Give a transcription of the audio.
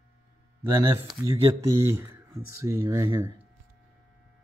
Then if you get the, let's see right here.